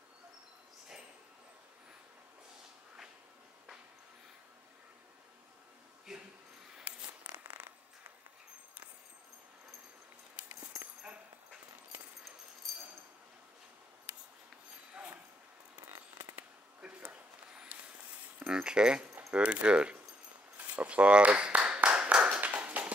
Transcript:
Stay. Heel. Come. Come on. Good girl. Okay, very good. Applause.